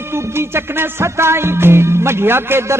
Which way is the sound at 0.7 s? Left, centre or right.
Right.